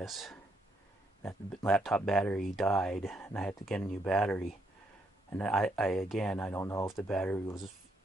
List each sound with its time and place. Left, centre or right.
0.0 s speech: centre